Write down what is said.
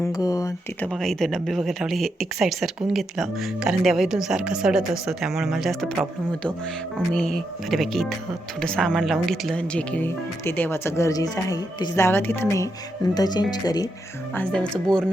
मग तिथं बघा, इथं डबे वगैरे लावले. हे एक साईड सरकून घेतलं, कारण देवा इथून सारखं सडत असतो, त्यामुळे मला जास्त प्रॉब्लेम होतो. मग मी बऱ्यापैकी इथं थोडं सामान लावून घेतलं, जे की ते देवाचं गरजेचं आहे. त्याची जागा तिथं नाही, नंतर चेंज करीन. आज देवाचं बोर.